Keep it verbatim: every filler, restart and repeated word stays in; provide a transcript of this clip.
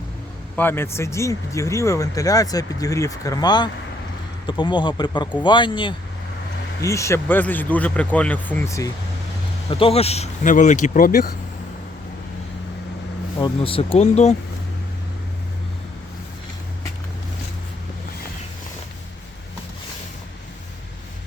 Пам'ять сидінь, підігріви, вентиляція, підігрів керма, допомога при паркуванні і ще безліч дуже прикольних функцій. До того ж, невеликий пробіг. Одну секунду.